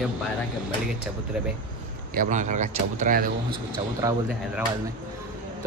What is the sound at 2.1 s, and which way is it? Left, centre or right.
Speech, right.